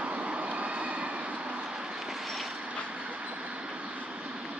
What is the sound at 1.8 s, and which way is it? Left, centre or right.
Train, centre.